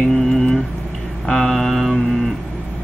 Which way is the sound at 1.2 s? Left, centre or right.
Centre.